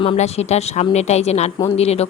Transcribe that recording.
আমরা সেটার সামনেটাই যে নাট মন্দির।